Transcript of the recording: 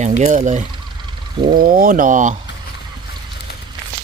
อย่างเยอะเลย โอ้หนอ